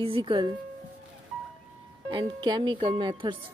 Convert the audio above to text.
Physical and chemical methods.